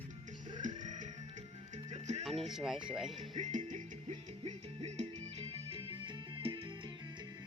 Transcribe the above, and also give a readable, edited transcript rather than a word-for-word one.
อันนี้สวยสวย